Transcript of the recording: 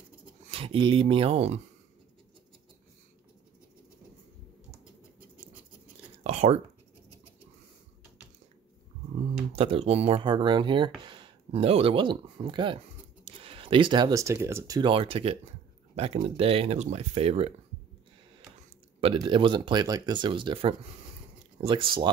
You leave me on. A heart. Thought there was one more heart around here. No, there wasn't. Okay. They used to have this ticket as a $2 ticket back in the day, and it was my favorite. But it wasn't played like this. It was different. It was like slot.